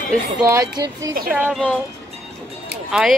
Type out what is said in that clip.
It's not Gypsy Travel. I